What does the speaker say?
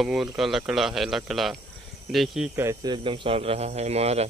बबूल का लकड़ा है, लकड़ा देखिए कैसे एकदम सड़ रहा है हमारा।